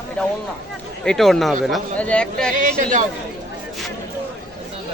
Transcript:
এটা ওড়না। এটা ওড়না হবে না? এই যে একটা।